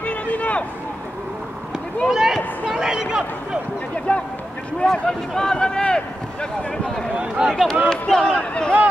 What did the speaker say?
Parlez, les gars. Viens, viens, viens. Les gars, faut.